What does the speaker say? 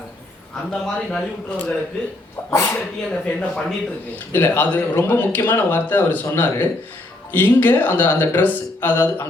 அந்த மாதிரி நலிவுற்றவர்களுக்கு இந்த டிஎன்எஃப் என்ன பண்ணிட்டு இருக்கு? இல்லை, அது ரொம்ப முக்கியமான வார்த்தை அவர் சொன்னார். இங்கே அந்த அந்த ட்ரெஸ், அதாவது.